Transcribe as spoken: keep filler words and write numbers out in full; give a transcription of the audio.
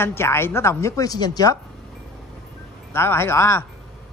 Anh chạy nó đồng nhất với xi nhan chớp. Đó, các bạn thấy rõ ha.